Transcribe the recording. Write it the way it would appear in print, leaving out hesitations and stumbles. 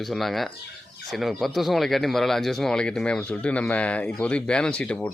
சொன்னாங்க. சரி, நமக்கு 10 வருஷம் உழைக்காட்டியும் பரவாயில்ல, 5 வருஷமாக உழைக்கட்டுமே அப்படின்னு சொல்லிட்டு நம்ம இப்போதைக்கு பேலன்ஸ் ஷீட்டை போட்டு.